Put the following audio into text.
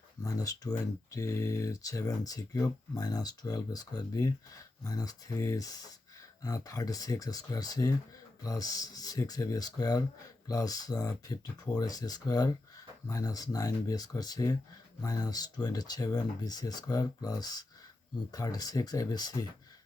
Minus 27 c cube minus 12 square b minus 3 36 square c plus 6 ab square plus 54 ac square minus 9 b square c minus 27 bc square plus 36 abc.